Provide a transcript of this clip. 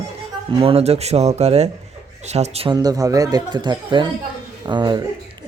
মনোযোগ সহকারে স্বাচ্ছন্দ্যভাবে দেখতে থাকবেন। আর।